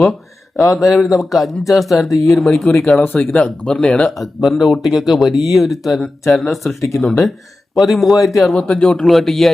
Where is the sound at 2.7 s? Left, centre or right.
Centre.